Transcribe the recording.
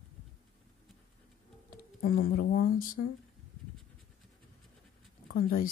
O número 11 com dois.